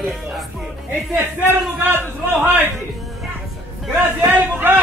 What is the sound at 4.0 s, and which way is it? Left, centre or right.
Speech, right.